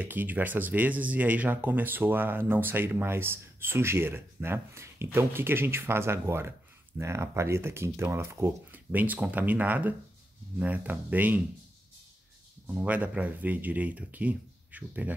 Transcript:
Aqui diversas vezes e aí já começou a não sair mais sujeira, né? Então o que que a gente faz agora, né? A palheta aqui então ela ficou bem descontaminada, né? Tá bem, não vai dar para ver direito aqui. Deixa eu pegar.